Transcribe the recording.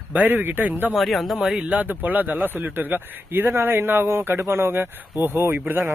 பைரவி கிட்ட இந்த மாதிரி அந்த மாதிரி இல்லாத போல அதெல்லாம் சொல்லிட்டு இருக்கா. இதனால என்ன ஆகும், கடுப்பானவங்க ஓஹோ இப்படிதான்.